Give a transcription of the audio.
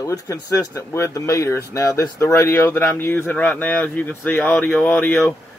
So it's consistent with the meters. Now this is the radio that I'm using right now. As you can see, audio, audio.